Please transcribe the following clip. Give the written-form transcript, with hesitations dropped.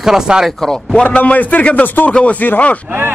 Kala saari karo. War dhammaystirka dastuurka, wasiir Xoosh.